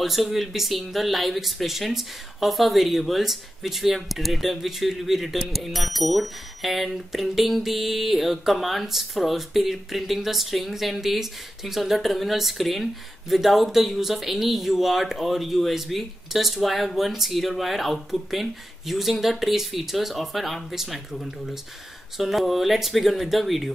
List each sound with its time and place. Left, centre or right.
0.0 s speech: centre